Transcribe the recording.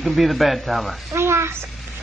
You can be the bad Thomas. I asked.